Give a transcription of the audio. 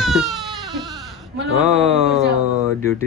ओ duty.